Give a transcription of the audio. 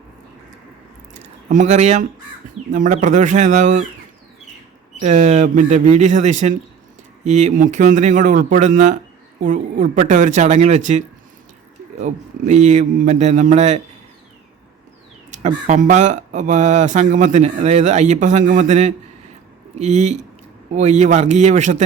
നമുക്കറിയാം, നമ്മുടെ പ്രതിപക്ഷ നേതാവ് മറ്റേ വി.ഡി. സതീശൻ ഈ മുഖ്യമന്ത്രിയും കൂടെ ഉൾപ്പെട്ട ഒരു ചടങ്ങിൽ വെച്ച് ഈ മറ്റേ നമ്മുടെ പമ്പ സംഗമത്തിന്, അതായത് അയ്യപ്പ സംഗമത്തിന് ഈ വർഗീയ വിഷത്തെ.